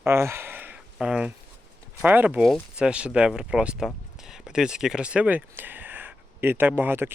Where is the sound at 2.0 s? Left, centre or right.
Right.